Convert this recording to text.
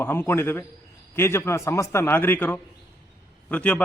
ಹಮ್ಮಿಕೊಂಡಿದ್ದೇವೆ. ಕೆಜಿಎಫ್ನ ಸಮಸ್ತ ನಾಗರಿಕರು, ಪ್ರತಿಯೊಬ್ಬ.